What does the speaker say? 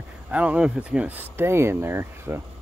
I don't know if it's going to stay in there, so.